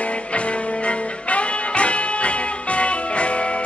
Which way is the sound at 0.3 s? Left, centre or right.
Left.